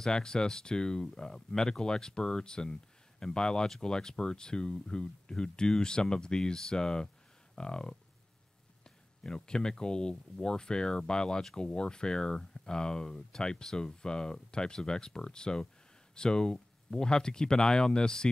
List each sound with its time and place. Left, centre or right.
0.0 s speech: centre
9.2 s speech: centre